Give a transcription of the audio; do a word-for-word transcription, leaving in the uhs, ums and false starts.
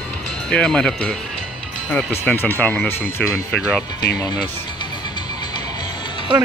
Yeah, I might have to, I might have to spend some time on this one too and figure out the theme on this. But anyway.